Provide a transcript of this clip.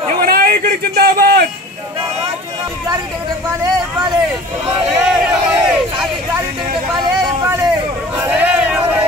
యువ నాయకుడు జిందాబాద్. గారికి టికెట్ ఇవ్వాలి, ఇవ్వాలి. సాదిక్ గారికి టికెట్ ఇవ్వాలి, ఇవ్వాలి.